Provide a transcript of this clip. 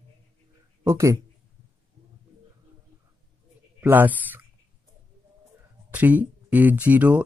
Okay, plus 3 a0।